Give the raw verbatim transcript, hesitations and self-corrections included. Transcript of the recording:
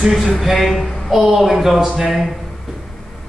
Of pain, all in God's name.